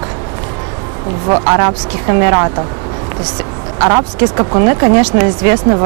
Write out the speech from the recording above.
В Арабских Эмиратах. То есть арабские скакуны, конечно, известны.